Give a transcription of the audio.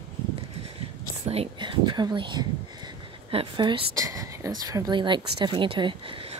It's like probably at first it was probably like stepping into a